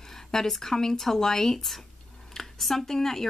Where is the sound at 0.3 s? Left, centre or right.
Centre.